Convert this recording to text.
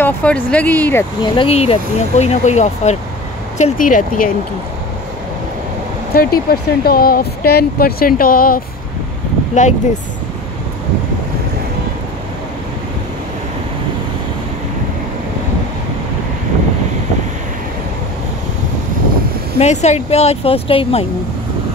Offers लगी ही रहती हैं, लगी ही रहती हैं, कोई ना कोई ऑफ़र चलती रहती है इनकी। 30% off, 10% off, like this. मैं इस साइड पे आज first time I हूँ।